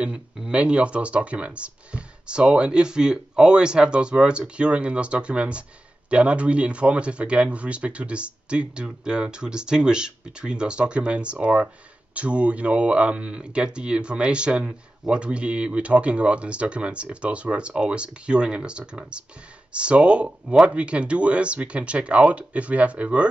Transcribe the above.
In many of those documents. So, and if we always have those words occurring in those documents, they are not really informative again with respect to distinguish between those documents or to get the information what really we're talking about in these documents if those words always occurring in those documents. So what we can do is we can check out if we have a word.